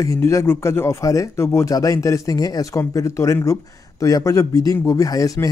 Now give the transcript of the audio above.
Hinduja group का जो offer है तो वो ज़्यादा इंटरेस्टिंग है as compare to Torrent group. तो यहाँ पर जो बिडिंग वो भी हाईएस्ट में।